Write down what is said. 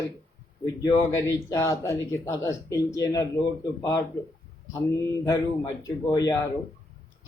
ఉద్యోగరీత్యా అతనికి తటస్థించిన లోటుపాట్లు అందరూ మర్చిపోయారు.